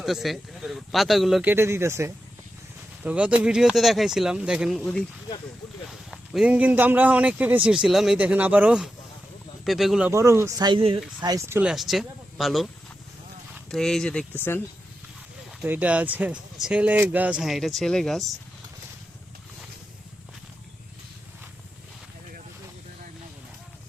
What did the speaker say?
করতেছে, পাতাগুলো কেটে দিতেছে। তো গত ভিডিওতে দেখাইছিলাম, দেখেন ওদিন কিন্তু আমরা অনেক পেঁপে ছিঁড়ছিলাম। এই দেখেন আবারও পেঁপেগুলো বড় সাইজ চলে আসছে ভালো। তো এই যে দেখতেছেন, তো এটা আছে ছেলে গাছ, হ্যাঁ এটা ছেলে গাছ।